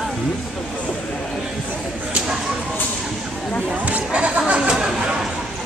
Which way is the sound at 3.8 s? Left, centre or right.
Right.